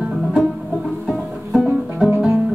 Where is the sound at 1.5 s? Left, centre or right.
Centre.